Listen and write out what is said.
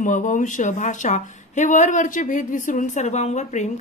वंश, भाषा हे वरवरचे भेद विसरून सर्वांवर प्रेम.